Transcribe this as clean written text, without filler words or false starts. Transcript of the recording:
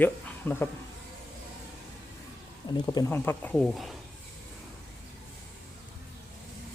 เยอะนะครับ อันนี้ก็เป็นห้องพักครู